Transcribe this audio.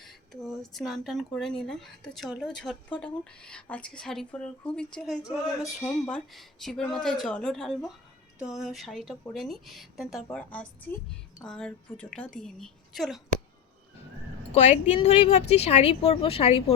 তো স্নান টান করে নিলাম। তো চলো ঝটপট এখন আজকে শাড়ি পরার খুব ইচ্ছে হয়েছে, আবার সোমবার শিবের মাথায় জলও ঢালবো। তো শাড়িটা পরে নিই, দেন তারপর আসছি আর পুজোটা দিয়ে নিই। চলো। কয়েকদিন ধরেই ভাবছি শাড়ি পরবো শাড়ি পরবো।